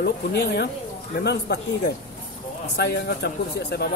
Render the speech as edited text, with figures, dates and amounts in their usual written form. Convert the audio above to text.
Lauk kuning ya memang sebati guys. Asai yang campur siap saya bawang.